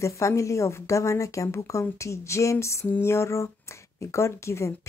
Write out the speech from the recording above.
The family of Governor Kiambu County James Nyoro, may God give them.